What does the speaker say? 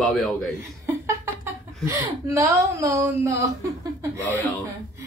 Bawi ako, guys. No, no, no. Bawi ako.